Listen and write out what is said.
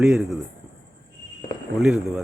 இருக்குது, ஒளிருது.